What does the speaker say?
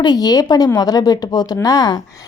ఏ పని మొదలుపెట్టిపోతున్నా.